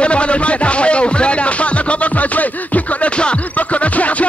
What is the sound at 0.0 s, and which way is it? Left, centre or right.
Music, left.